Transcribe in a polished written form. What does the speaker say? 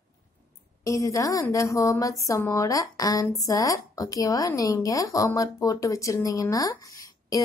இதுதான் அந்த homework சம்மோட answer. ஓகேவா? நீங்கள் ஹோம்ஒர்க் போட்டு வச்சுருந்தீங்கன்னா.